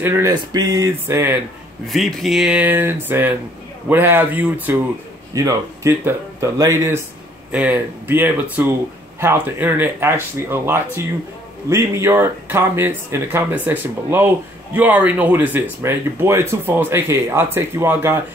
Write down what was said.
Internet speeds and VPNs and what have you to, you know, get the latest and be able to have the internet actually unlocked to you. Leave me your comments in the comment section below. You already know who this is, man. Your boy Two Phones, aka I'll Take You Out Guy.